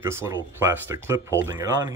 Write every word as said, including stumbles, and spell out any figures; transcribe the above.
This little plastic clip holding it on.